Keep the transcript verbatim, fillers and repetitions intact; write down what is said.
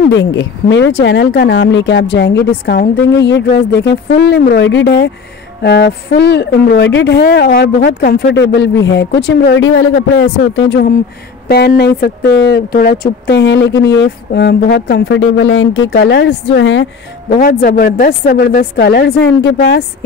देंगे। मेरे चैनल का नाम लेके आप जाएंगे, डिस्काउंट देंगे। ये ड्रेस देखें, फुल एम्ब्रॉयडर्ड है, फुल एम्ब्रॉयडर्ड है और बहुत कंफर्टेबल भी है। कुछ एम्ब्रॉयडरी वाले कपड़े ऐसे होते हैं जो हम पहन नहीं सकते, थोड़ा चुभते हैं, लेकिन ये बहुत कंफर्टेबल है। इनके कलर्स जो हैं बहुत ज़बरदस्त ज़बरदस्त कलर्स हैं इनके पास।